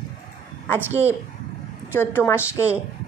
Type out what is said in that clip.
আজকে চৈত্র মাসকে।